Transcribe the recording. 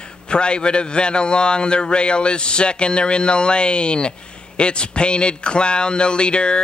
Private Event along the rail is second. They're in the lane. It's Painted Clown, the leader.